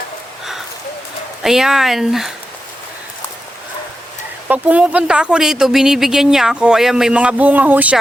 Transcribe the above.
Ayan. Pag pumupunta ako dito, binibigyan niya ako. Ayan, may mga bunga ho siya.